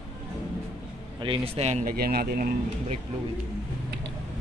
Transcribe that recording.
Malinis na yan. Lagyan natin ng brake fluid.